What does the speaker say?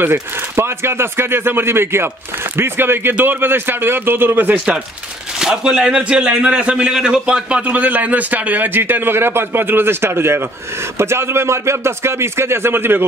से 5 का 10 का जैसे मर्जी बेचिए आप, 20 का बेचिए, 2 रुपए से स्टार्ट हो जाएगा, 2-2 रुपए से स्टार्ट। आपको लाइनर चाहिए, लाइनर ऐसा मिलेगा, देखो 5-5 रुपए से लाइनर स्टार्ट हो जाएगा, G10 वगैरह 5-5 रुपए से स्टार्ट हो जाएगा। 50 रुपए MRP आप 10 का 20 का जैसे मर्जी बेचो।